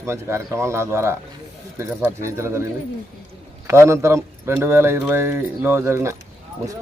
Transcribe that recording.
మంచి కార్యక్రమాలు నా ద్వారా స్పీకర్ సార్ చేయించడం జరిగింది. తదనంతరం 2020లో జరిగిన మున్సిపల్.